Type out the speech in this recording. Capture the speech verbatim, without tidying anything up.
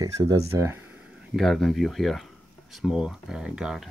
Okay, so that's the garden view here, small uh, garden.